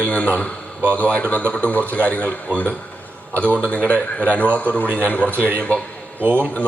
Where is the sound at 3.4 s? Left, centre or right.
Left.